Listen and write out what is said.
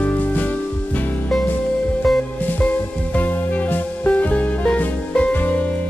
(no speech)